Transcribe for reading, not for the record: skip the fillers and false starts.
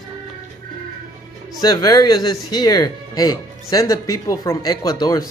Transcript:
Severius is here. Hey, send the people from Ecuador.